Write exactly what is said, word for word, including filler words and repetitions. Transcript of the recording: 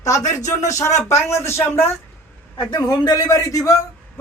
তাদের জন্য সারা বাংলাদেশে আমরা একদম হোম ডেলিভারি দিব।